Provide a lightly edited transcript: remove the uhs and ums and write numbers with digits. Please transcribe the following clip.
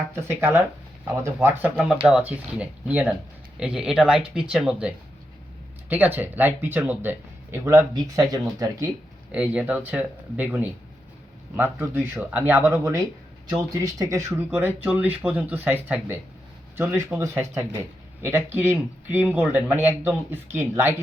লাগতেছে কালার, আমাদের WhatsApp number দেওয়া আছে স্ক্রিনে, নিয়ে নেন। এই যে এটা লাইট পিচের মধ্যে, ঠিক আছে, লাইট পিচের মধ্যে, এগুলা বিগ সাইজের মধ্যে আর কি। এই যে এটা হচ্ছে বেগুনি, মাত্র 200। আমি আবারও বলি, 34 থেকে শুরু করে 40 পর্যন্ত সাইজ থাকবে, 40 পর্যন্ত সাইজ থাকবে। এটা cream, cream golden, মানে একদম স্কিন লাইট।